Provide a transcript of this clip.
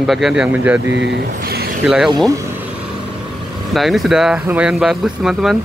Bagian yang menjadi wilayah umum. Nah, ini sudah lumayan bagus teman-teman.